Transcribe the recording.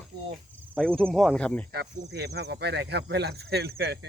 ไปอุทุมพรครับนี่ ครับกรุงเทพเฮาก็ไปได้ครับไปลัดไปเลย